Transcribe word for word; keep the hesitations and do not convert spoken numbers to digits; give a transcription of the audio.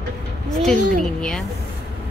Still green, yeah.